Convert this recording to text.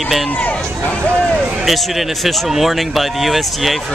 Been issued an official warning by the USDA for